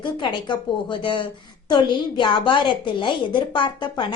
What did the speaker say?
கிடைக்க போகுது. தொழில் வியாபாரத்துல எதிர்பார்த்த பண